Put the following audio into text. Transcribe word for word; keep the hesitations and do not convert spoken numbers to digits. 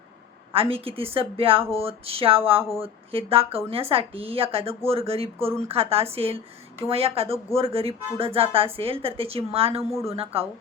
आम्ही किती सभ्य आहोत, शाव आहोत हे दाखवण्यासाठी एखादं गोरगरीब करून खात असेल किंवा एखादं गोरगरीब पुढं जात असेल तर त्याची मान मोडू नका हो.